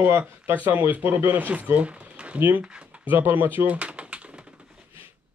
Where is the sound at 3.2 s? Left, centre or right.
Right.